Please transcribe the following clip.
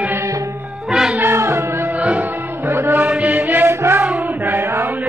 နှလုံးမကုန်ဝတော်နေဆုံးတိုင်အောင်။